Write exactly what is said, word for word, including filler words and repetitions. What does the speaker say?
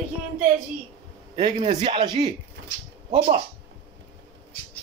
اهجم انت يا جي. اهجم يا زي على جي. هوبا.